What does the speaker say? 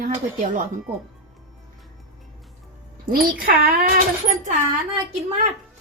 นะคะก๋วยเตี๋ยวหลอดของกบ นี่ค่ะเพื่อนๆจ๋าน่ากินมาก